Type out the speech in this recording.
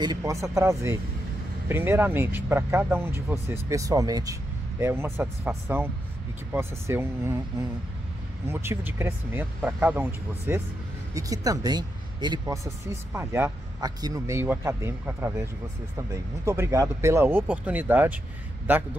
Ele possa trazer, primeiramente, para cada um de vocês, pessoalmente, uma satisfação e que possa ser um motivo de crescimento para cada um de vocês e que também ele possa se espalhar aqui no meio acadêmico através de vocês também. Muito obrigado pela oportunidade do